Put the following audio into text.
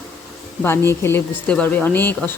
বানিয়ে খেলে বুঝতে পারবে অনেক।